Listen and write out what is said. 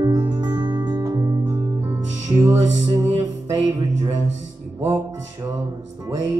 Shoeless in your favorite dress, you walk the shores the way.